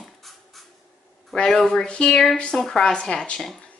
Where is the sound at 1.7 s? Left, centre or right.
Centre.